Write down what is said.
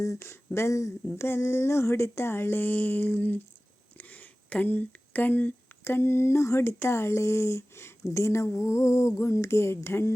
Bell bell ಹೊಡಿತಾಳೆ. ಕಣ್ ಕಣ್ ಕಣ್ಣು ಹೊಡಿತಾಳೆ, ದಿನವೂ ಗುಂಡ್ಗೆ ಢಣ್.